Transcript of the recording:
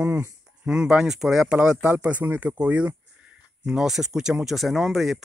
Un Baños por allá para el lado de Talpa, es el único que he oído. No se escucha mucho ese nombre y